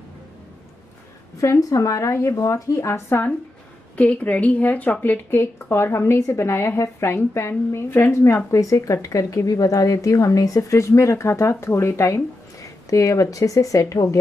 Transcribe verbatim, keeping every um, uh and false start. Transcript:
Friends, हमारा ये बहुत ही आसान केक रेडी है, चॉकलेट केक, और हमने इसे बनाया है फ्राइंग पैन में। फ्रेंड्स, मैं आपको इसे कट करके भी बता देती हूँ। हमने इसे फ्रिज में रखा था थोड़े टाइम, तो ये अब अच्छे से सेट हो गया।